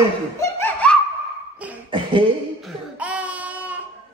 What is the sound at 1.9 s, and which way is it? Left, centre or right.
Beatboxing, centre.